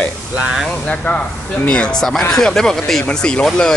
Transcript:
ล้างแล้วก็เคลือบ นี่สามารถเคลือบได้ปกติเหมือนสีรถเลย